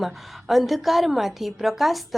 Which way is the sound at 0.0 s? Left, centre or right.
Centre.